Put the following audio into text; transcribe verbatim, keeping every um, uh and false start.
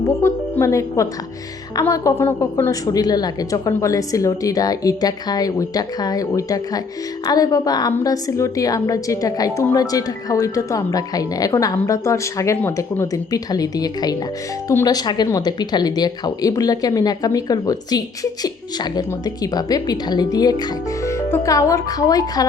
বহুত মানে কথা আমার কখনো কখনো শরীরে লাগে, যখন বলে সিলটিরা এটা খায়, ওইটা খায়, ওইটা খায়। আরে বাবা, আমরা সিলটি আমরা যেটা খাই, তোমরা যেটা খাও এটা তো আমরা খাই না। এখন আমরা তো আর শাকের মধ্যে কোনো দিন পিঠালি দিয়ে খাই না, তোমরা শাকের মধ্যে পিঠালি দিয়ে খাও, এগুলাকে আমি ন্যাকামি করবো? ছি ছি ছি, শাকের মধ্যে কীভাবে পিঠালি দিয়ে খায়? তো খাওয়ার খাওয়াই খারাপ।